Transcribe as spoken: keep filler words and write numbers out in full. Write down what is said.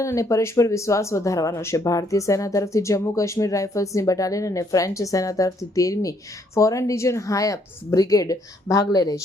અને પરસ્પર વિશ્વાસ વધારવાનો છે. ભારતીય સેના તરફથી જમ્મુ કાશ્મીર રાઇફલ્સની બટાલિયન અને ફ્રેન્ચ સેના તરફથી તેરમી ફોરેન લિજન હાઈ બ્રિગેડ ભાગ લઈ રહી છે.